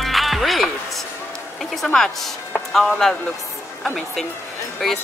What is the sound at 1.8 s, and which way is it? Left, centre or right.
A woman's voice, centre.